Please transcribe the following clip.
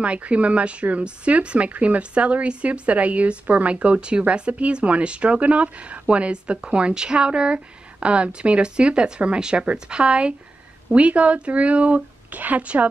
My cream of mushroom soups, my cream of celery soups that I use for my go-to recipes. One is stroganoff, one is the corn chowder, tomato soup, that's for my shepherd's pie. We go through ketchup.